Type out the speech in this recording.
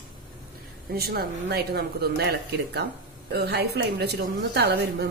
അതിനുശേഷം നന്നായിട്ട് നമുക്കിതൊന്ന് ഇളക്കിയെടുക്കാം. ഹൈ ഫ്ലെയിമിൽ വെച്ചിട്ട് ഒന്ന് തള വരുമ്പോൾ.